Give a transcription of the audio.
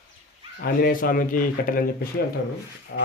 ఆంజనేయ స్వామికి కట్టాలని చెప్పేసి అంటారు.